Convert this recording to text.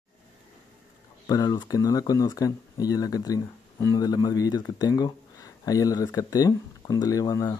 Para los que no la conozcan, ella es la Catrina, una de las más viejitas que tengo. A ella la rescaté cuando le iban a